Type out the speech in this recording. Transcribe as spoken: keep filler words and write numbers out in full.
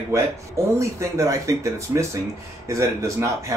Wet. Only thing that I think that it's missing is that it does not have